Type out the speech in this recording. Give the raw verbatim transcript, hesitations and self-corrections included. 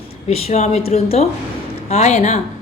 విశ్వామిత్రునితో ఆయన.